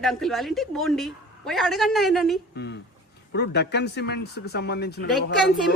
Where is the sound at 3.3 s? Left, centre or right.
Left.